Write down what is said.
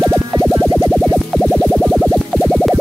Magandang gabi po. Magandang gabi.